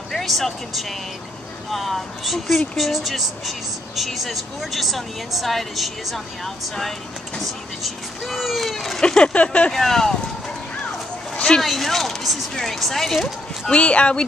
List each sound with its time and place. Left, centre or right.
0.1 s speech: centre
9.0 s speech: centre
9.7 s speech: centre
11.3 s a sound: left
11.6 s speech: centre
13.7 s speech: left